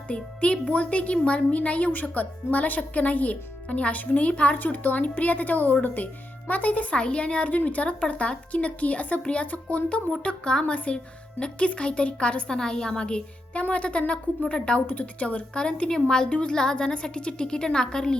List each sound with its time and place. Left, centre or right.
0.1 s speech: left
4.5 s a woman's voice: left
6.9 s a woman's voice: left
10.4 s a woman's voice: left
12.5 s a woman's voice: centre
14.8 s speech: left
16.0 s a woman's voice: centre